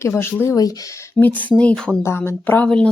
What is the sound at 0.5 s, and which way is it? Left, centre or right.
Speech, left.